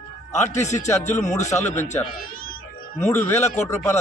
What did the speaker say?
RTC ఛార్జీలు 3 సార్లు పెంచారు. 3,000 కోట్ల రూపాయల.